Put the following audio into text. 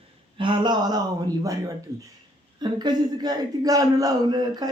हा लावा लावा म्हणली, भारी वाटेल. आणि कशाचं काय, ती गाणं लावलं काय.